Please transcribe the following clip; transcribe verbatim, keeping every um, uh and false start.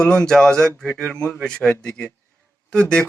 চলুন যাওয়া যাক ভিডিওর মূল বিষয়ের দিকে। তো দেখুন।